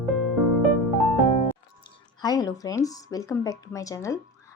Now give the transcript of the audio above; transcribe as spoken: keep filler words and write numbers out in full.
Hi, hello friends, welcome back to my channel.